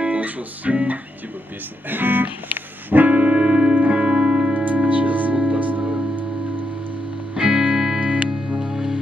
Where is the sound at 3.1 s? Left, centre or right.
Right.